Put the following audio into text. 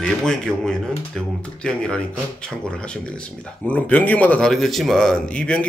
내부인 경우에는 대부분 특대형이라니까 참고를 하시면 되겠습니다. 물론 변기마다 다르겠지만 이 변기